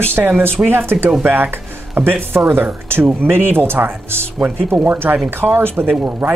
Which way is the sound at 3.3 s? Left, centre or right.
Right.